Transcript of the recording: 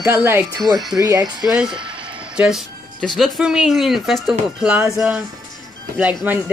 Got like 2 or 3 extras. Just look for me in Festival Plaza. Like the